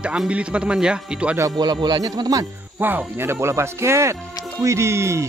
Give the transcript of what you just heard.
Kita ambil teman-teman ya. Itu ada bola-bolanya teman-teman. Wow, ini ada bola basket. Widih.